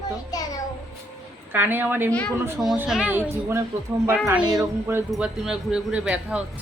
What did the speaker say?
কানে আমার এমনি কোনো সমস্যা নেই, এই জীবনে প্রথমবার কানে এরকম করে দুবার তিনবার ঘুরে ঘুরে ব্যথা হচ্ছে।